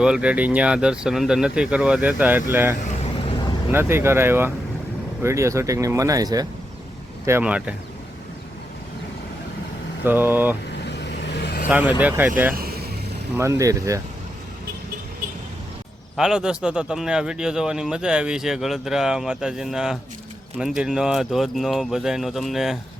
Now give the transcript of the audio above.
Already અહીંયા દર્શન અંદર નથી કરવા દેતા એટલે નથી કરાવ્યા. વિડીયો શૂટિંગની મનાઈ છે તે માટે. તો સામે દેખાય તે મંદિર છે. હાલો દોસ્તો, તો તમને આ વિડીયો જોવાની મજા આવી છે. ગળધરા માતાજીના મંદિરનો, ધોધનો, બધાયનો તમને.